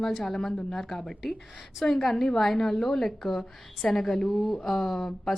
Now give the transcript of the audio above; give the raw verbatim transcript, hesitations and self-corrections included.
వాళ్ళు చాలామంది ఉన్నారు కాబట్టి. సో ఇంకా అన్ని వాయనాల్లో లైక్ శనగలు, పసుపు.